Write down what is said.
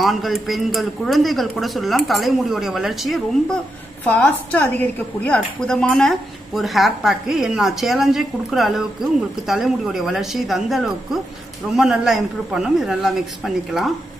ஆண்கள், பெண்கள், குழந்தைகள் கூட சொல்லலாம், தலைமுடியோடைய வளர்ச்சியை ரொம்ப ஃபாஸ்ட்டாக அதிகரிக்கக்கூடிய அற்புதமான ஒரு ஹேர் பேக்கு. நான் சேலஞ்சே கொடுக்குற அளவுக்கு உங்களுக்கு தலைமுடியோடைய வளர்ச்சி இது அந்த அளவுக்கு ரொம்ப நல்லா இம்ப்ரூவ் பண்ணும். இது நல்லா மிக்ஸ் பண்ணிக்கலாம்.